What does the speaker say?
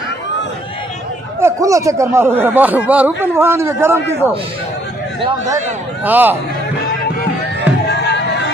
اے کھلا چکر مارو ذرا، ٻاہروں، ٻاہروں پہلوان وی گرم تھیسو۔ ہاں۔